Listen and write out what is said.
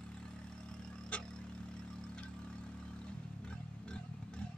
(no speech)